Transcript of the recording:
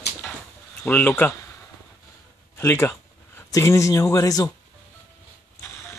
Hola, loca. Angélica, ¿usted quién enseñó a jugar eso?